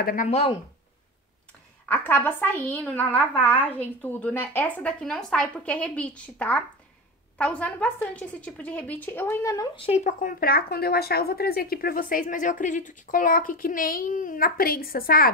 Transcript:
Na mão, acaba saindo na lavagem, tudo, né? Essa daqui não sai porque é rebite, tá? Tá usando bastante esse tipo de rebite. Eu ainda não achei pra comprar. Quando eu achar, eu vou trazer aqui pra vocês. Mas eu acredito que coloque que nem na prensa, sabe?